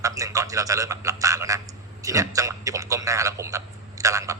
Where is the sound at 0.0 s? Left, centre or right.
Centre.